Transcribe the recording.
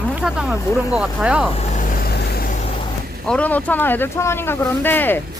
행사장을 모른 것 같아요. 어른 5,000원, 애들 1,000원인가 그런데.